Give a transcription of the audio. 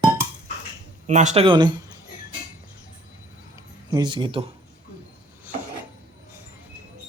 नाश्ता घेऊन ये. मीच घेतो.